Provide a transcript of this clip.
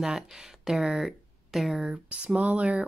That they're smaller.